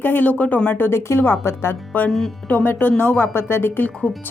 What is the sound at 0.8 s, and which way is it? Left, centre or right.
A woman's voice, left.